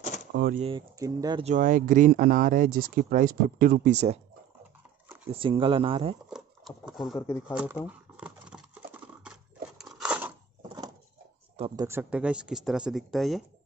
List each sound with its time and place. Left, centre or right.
0.3 s speech: right
0.6 s speech: centre
1.5 s speech: right
5.0 s a sound: centre
5.3 s speech: right
6.3 s speech: centre
7.2 s speech: centre
7.5 s a sound: centre
11.5 s speech: centre